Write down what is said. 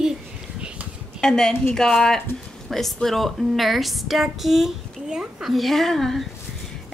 And then he got this little nurse ducky. Yeah. Yeah.